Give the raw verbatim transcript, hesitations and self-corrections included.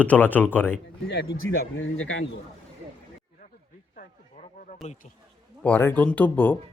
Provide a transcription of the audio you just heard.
চলাচল করে। পরের গন্তব্য।